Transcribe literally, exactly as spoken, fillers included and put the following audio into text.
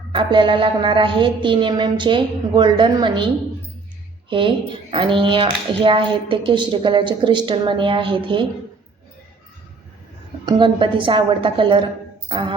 आपल्याला लागणार आहे तीन एम एमचे गोल्डन मनी हे आणि हे आहेत ते केशरी कलरचे क्रिस्टल मनी आहेत. हे गणपतीचा आवडता कलर. हा.